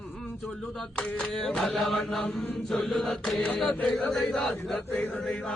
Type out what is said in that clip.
ചൊല്ലുതത്തേ. നല്ലവണ്ണം ചൊല്ലുതത്തേ.